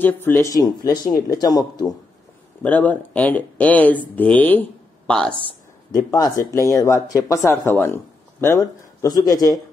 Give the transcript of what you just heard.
છે flashing, flashing એટલે ચમકતું, બરાબર? And as they pass, they pass એટલે અહીંયા વાત છે પસાર થવાની, બરાબર? તો શું કે છે?